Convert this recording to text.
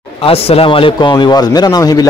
अस्सलाम वालेकुम व्यूअर्स, मेरा नाम है।